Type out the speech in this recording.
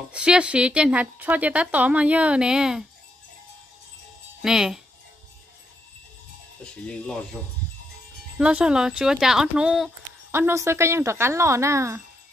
Xia xí trên hạt cho chị ta tỏ mà giờ nè. Nè. Lo cho lo chúa cha ông nó sơ cái những trò cá lò nè.